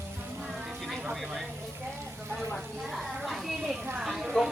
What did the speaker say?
ที่คลินิกเรามีไหม คลินิกค่ะ